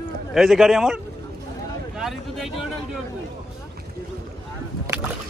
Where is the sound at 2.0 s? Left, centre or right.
Centre.